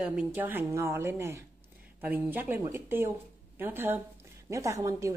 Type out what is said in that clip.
Giờ mình cho hành ngò lên nè, và mình rắc lên một ít tiêu cho nó thơm. Nếu ta không ăn tiêu.